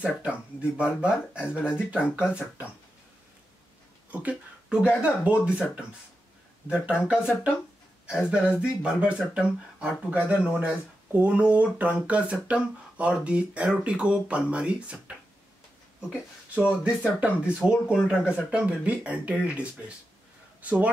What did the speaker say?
Septum, the bulbar as well as the truncal septum. Okay, together both the septums, the truncal septum as well as the bulbar septum, are together known as conotruncal septum or the aorticopulmonary septum. Okay, so this septum, this whole conotruncal septum will be anteriorly displaced. So what